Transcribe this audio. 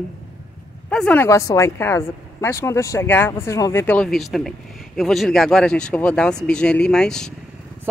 Fazer um negócio lá em casa, mas quando eu chegar, vocês vão ver pelo vídeo também. Eu vou desligar agora, gente, que eu vou dar uma subidinha ali, mas...